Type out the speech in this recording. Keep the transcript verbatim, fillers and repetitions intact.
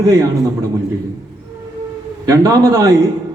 മാതൃകയാണ് നമ്മുടെ മുൻപിൽ. രണ്ടാമതായി.